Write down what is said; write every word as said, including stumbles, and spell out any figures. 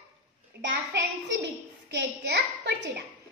Dark fancy biscuit പൊടിച്ചിടാം.